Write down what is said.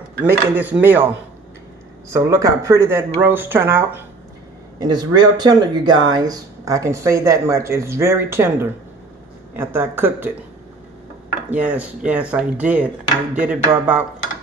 Making this meal. So look how pretty that roast turned out. And it's real tender, you guys. I can say that much. It's very tender after I cooked it. Yes, yes, I did. I did it for about